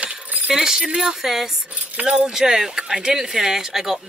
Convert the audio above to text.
I finished in the office. Lol joke, I didn't finish. I got